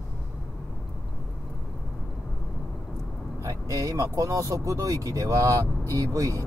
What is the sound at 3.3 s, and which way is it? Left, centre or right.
Speech, right.